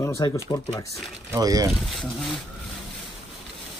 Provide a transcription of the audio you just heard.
Motorcycle spark plugs. Oh yeah.